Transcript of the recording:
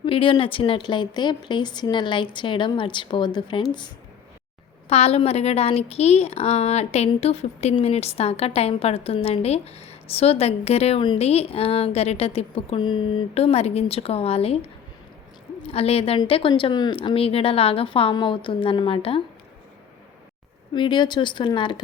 Video నచ్చినట్లయితే please చిన్న like చేయడం మర్చిపోవద్దు ఫ్రెండ్స్. పాలు మరగడానికి 10 to 15 minutes దాకా టైం పడుతుందండి. సో దగ్గరే ఉండి గరిట తిప్పుకుంటూ మరిగించుకోవాలి, లేదంటే కొంచెం మీగడలాగా ఫామ్ అవుతుందన్నమాట. వీడియో చూస్తున్నారు.